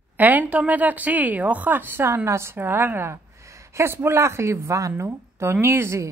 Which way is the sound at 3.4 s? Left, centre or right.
Right.